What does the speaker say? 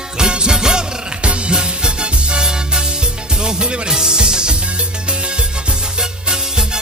Con sabor. Los bulevares.